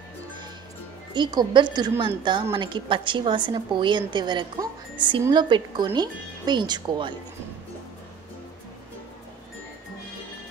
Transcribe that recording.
ఈ కొబ్బరి తురుమంతా మనకి పచ్చి వాసన పోయేంత వరకు సిమ్లో పెట్టుకొని వేయించుకోవాలి.